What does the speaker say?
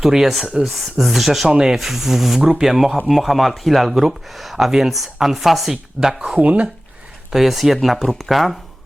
Który jest zrzeszony w grupie Mohammad Hilal Group, a więc Anfasi Dakhun, to jest jedna próbka.